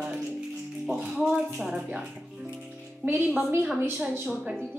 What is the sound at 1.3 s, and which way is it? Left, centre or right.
Speech, centre.